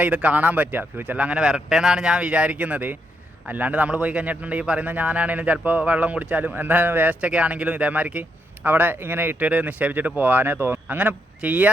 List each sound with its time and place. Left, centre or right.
0.0 s speech: right
1.4 s a man's voice: centre; by 8.2 s right
8.6 s speech: right
9.4 s speech: right
10.9 s a man's voice: right